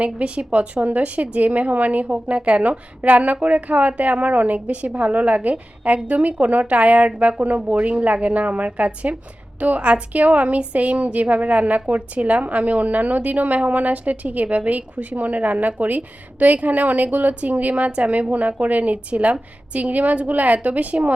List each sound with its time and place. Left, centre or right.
0.0 s a woman's voice: right